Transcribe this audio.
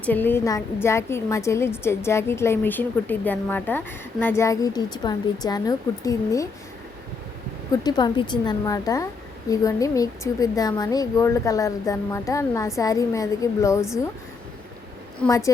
చెల్లి నా జాకెట్, మా చెల్లి జాకెట్లు అవి మిషన్ కుట్టిద్ది అనమాట. నా జాకెట్ ఇచ్చి పంపించాను, కుట్టింది, కుట్టి పంపించింది అనమాట. ఇగోండి మీకు చూపిద్దామని గోల్డ్ కలర్ది అనమాట. నా శారీ మీదకి బ్లౌజు. మా.